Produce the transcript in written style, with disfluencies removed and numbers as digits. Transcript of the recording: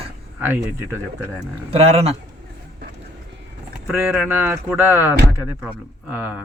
ఏంటో చెప్తాడు ఆయన. ప్రేరణ. ప్రేరణ కూడా నాకు అదే ప్రాబ్లం.